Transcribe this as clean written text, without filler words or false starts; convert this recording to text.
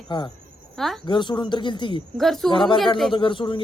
हा. हा. घर सोडून तर गेलती की. घर सोडून गेलते. घराबाहेर काढलं होतं, घर सोडून.